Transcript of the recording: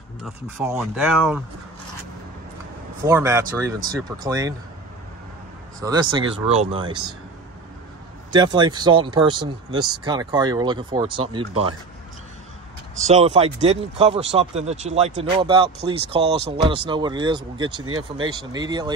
Nothing falling down. Floor mats are even super clean. So this thing is real nice. Definitely, if you saw it in person, this kind of car you were looking for, it's something you'd buy. So if I didn't cover something that you'd like to know about, please call us and let us know what it is. We'll get you the information immediately.